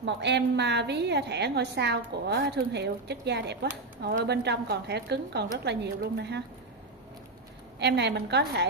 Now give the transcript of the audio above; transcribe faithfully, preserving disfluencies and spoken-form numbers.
Một em ví thẻ ngôi sao của thương hiệu, chất da đẹp quá. Rồi bên trong còn thẻ cứng còn rất là nhiều luôn nè ha. Em này mình có thể.